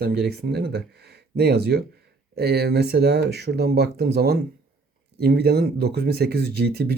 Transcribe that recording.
Gereksinimlerini de ne yazıyor? Mesela şuradan baktığım zaman Nvidia'nın 9800 GT 1.